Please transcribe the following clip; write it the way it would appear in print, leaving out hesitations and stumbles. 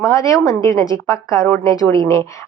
મહાદેવ મંદિર નજીક પાક્કા રોડને જોડીને.